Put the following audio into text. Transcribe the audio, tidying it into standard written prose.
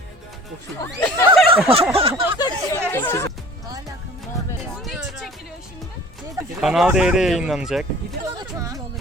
Bu ne için çekiliyor şimdi? Kanal D'de yayınlanacak.